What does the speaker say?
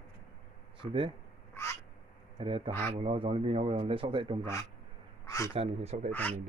Sude. Re tong ha bo lo jong le bini yo le saohthai tong sa. Sui chá ni hing saohthai tong ni.